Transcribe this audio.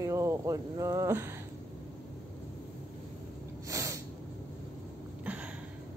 Ayoko na.